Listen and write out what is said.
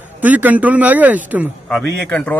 तो ये कंट्रोल में आ गया सिस्टम? अभी ये कंट्रोल।